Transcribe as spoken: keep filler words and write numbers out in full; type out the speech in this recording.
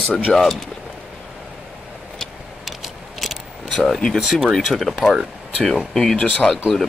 The job. So you can see where he took it apart too. He just hot glued it.